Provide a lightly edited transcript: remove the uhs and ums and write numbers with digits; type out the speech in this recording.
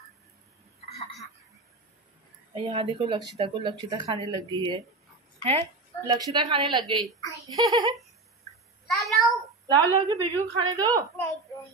यहाँ देखो लक्षिता को, लक्षिता खाने लग गई है। हैं, लक्षिता खाने लग गई। लाओ लाओ के बेबी को खाने दो।